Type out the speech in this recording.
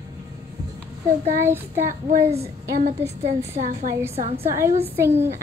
So guys, that was Amethyst and Sapphire song. So I was singing.